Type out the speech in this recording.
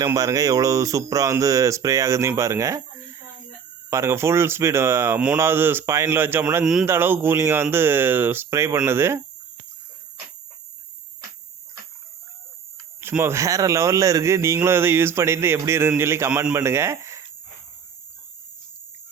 பாருங்கள், எவ்வளோ சூப்பராக வந்து ஸ்ப்ரே ஆகுதுன்னு பாருங்கள். பாருங்கள், ஃபுல் ஸ்பீடு மூணாவது பாயிண்டில் வச்சோம்னா இந்த அளவு கூலிங்கை வந்து ஸ்ப்ரே பண்ணுது. சும்மா வேறு லெவலில் இருக்குது. நீங்களும் இதை யூஸ் பண்ணிவிட்டு எப்படி இருக்குன்னு சொல்லி கமெண்ட் பண்ணுங்கள்.